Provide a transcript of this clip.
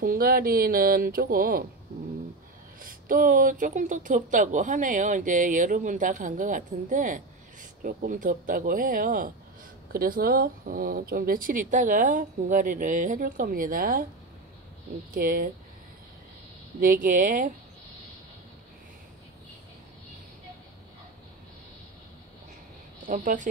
분갈이는 조금 또 조금 더 덥다고 하네요. 이제 여름은 다 간 것 같은데 조금 덥다고 해요. 그래서 좀 며칠 있다가 분갈이를 해줄 겁니다. 이렇게 4개 언박싱.